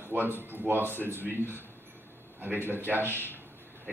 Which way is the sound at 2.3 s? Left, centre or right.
Right.